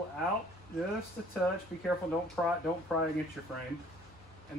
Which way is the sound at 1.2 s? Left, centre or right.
Centre.